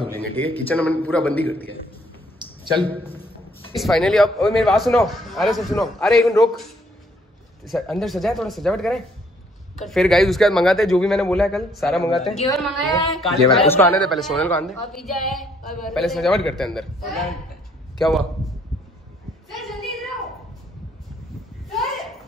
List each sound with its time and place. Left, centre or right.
0.1 s speech: centre
3.7 s speech: centre
7.6 s speech: centre
12.3 s a woman's voice: centre
12.5 s a man's voice: centre
19.7 s a sound: centre
21.6 s a sound: centre